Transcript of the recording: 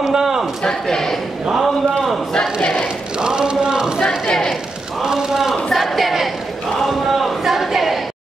नाम सत्य है, राम नाम सत्य है, राम नाम सत्य है, राम नाम सत्य है, राम नाम सत्य है।